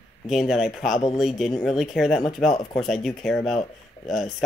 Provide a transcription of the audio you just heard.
Game that I probably didn't really care that much about. Of course, I do care about.